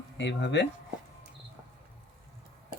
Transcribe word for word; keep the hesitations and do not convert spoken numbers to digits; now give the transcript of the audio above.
এইভাবে।